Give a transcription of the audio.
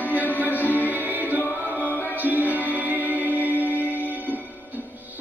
優しい友達。